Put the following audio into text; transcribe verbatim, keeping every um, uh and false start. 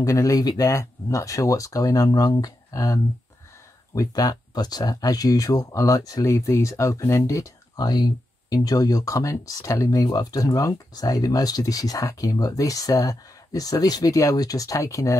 I'm gonna leave it there. I'm not sure what's going on wrong um, with that, but uh, as usual, I like to leave these open-ended. I enjoy your comments telling me what I've done wrong. Say that most of this is hacking, but this, uh, this so this video was just taking a